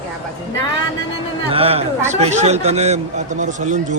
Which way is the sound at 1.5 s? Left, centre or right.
Centre.